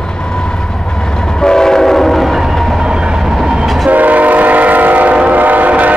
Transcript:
(no speech)